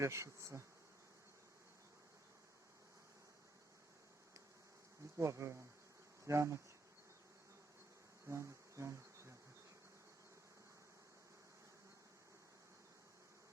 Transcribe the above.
Чешется. Ну, тоже вон тянуть, тянуть, тянуть, тянуть.